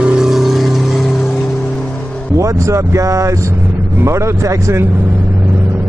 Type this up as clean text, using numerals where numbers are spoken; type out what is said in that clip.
What's up, guys? MotoTexan.